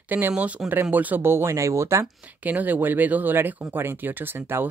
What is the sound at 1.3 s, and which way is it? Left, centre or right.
Speech, right.